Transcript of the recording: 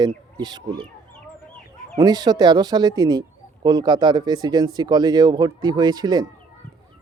স্কুলে। 1913 সালে তিনি কলকাতার প্রেসিডেন্সি কলেজেও ভর্তি হয়েছিলেন।